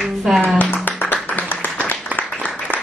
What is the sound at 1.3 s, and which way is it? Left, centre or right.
Clapping, left.